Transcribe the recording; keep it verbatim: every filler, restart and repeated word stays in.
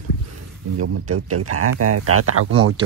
Nhiệm vụ mình tự tự thả cải tạo của môi trường.